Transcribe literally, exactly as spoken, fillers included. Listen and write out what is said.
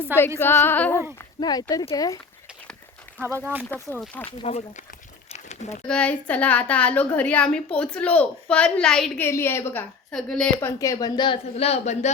बेकार नाहीतर काय. हा बघा आमचा सो छाती बघा. गाईस, चला आता आलो घरी, आम्ही पोचलो, पण लाईट गेली आहे बघा. सगळे पंखे बंद, सगळं बंद.